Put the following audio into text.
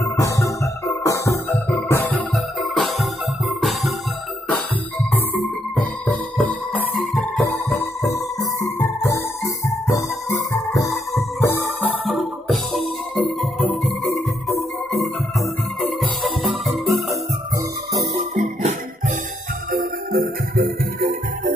(no speech)